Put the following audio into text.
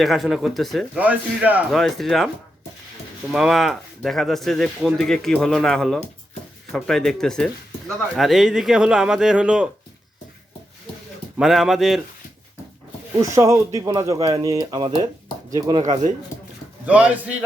দেখাশোনা করতেছে। জয় শ্রীরাম। জয় শ্রীরাম। তো মামা দেখা যাচ্ছে যে কোন দিকে কি হলো না হলো সবটাই দেখতেছে। আর এই দিকে হলো আমাদের হলো মানে আমাদের উৎসাহ উদ্দীপনা যোগায় নিয়ে আমাদের যে কোনো কাজেই। জয় শ্রী।